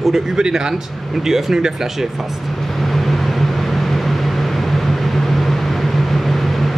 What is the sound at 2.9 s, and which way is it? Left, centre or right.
Vehicle, centre.